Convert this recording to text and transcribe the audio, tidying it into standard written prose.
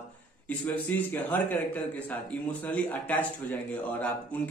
इस web series के हर character के साथ इमोशनली अटैच्ड हो जाएंगे और आप उनके।